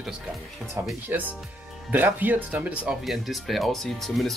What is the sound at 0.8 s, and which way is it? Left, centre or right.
Speech, right.